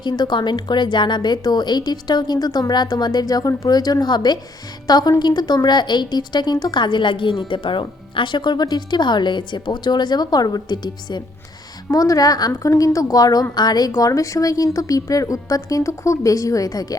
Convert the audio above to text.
কিন্তু কমেন্ট করে জানাবে। তো এই টিপসটাও কিন্তু তোমরা তোমাদের যখন প্রয়োজন হবে তখন কিন্তু তোমরা এই টিপসটা কিন্তু কাজে লাগিয়ে নিতে পারো। আশা করব টিপসটি ভালো লেগেছে। চলে যাব পরবর্তী টিপসে। বন্ধুরা, এখন কিন্তু গরম, আর এই গরমের সময় কিন্তু পিঁপড়ের উৎপাত কিন্তু খুব বেশি হয়ে থাকে।